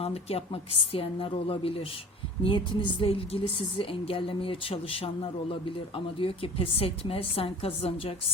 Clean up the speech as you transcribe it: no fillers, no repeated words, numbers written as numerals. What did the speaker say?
Yapmak isteyenler olabilir. Niyetinizle ilgili sizi engellemeye çalışanlar olabilir. Ama diyor ki pes etme, sen kazanacaksın.